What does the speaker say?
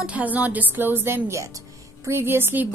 Has not disclosed them yet. Previously,